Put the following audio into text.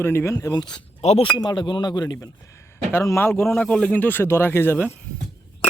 করে নেবেন এবং অবশ্যই মালটা গণনা করে নেবেন, কারণ মাল গণনা করলে কিন্তু সে ধরা খেয়ে যাবে।